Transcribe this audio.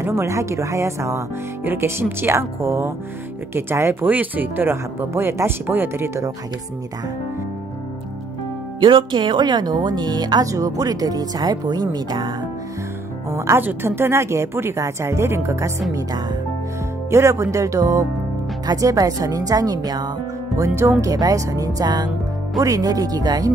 나눔을 하기로 하여서 이렇게 심지 않고 이렇게 잘 보일 수 있도록 한번 다시 보여드리도록 하겠습니다. 이렇게 올려놓으니 아주 뿌리들이 잘 보입니다. 아주 튼튼하게 뿌리가 잘 내린 것 같습니다. 여러분들도 가재발 선인장이며 원종 개발 선인장 뿌리 내리기가